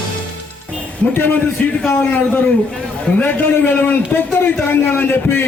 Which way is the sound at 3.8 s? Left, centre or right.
Left.